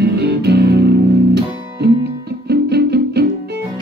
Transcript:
(no speech)